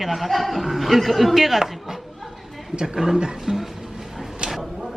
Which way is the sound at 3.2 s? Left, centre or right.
Right.